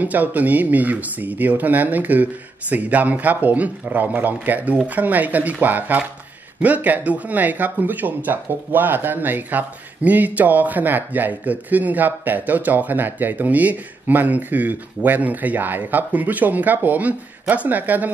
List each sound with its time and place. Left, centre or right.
0.0 s speech: centre